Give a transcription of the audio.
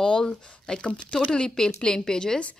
All like totally plain pages.